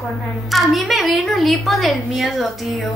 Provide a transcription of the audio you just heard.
A mí me vino el hipo del miedo, tío.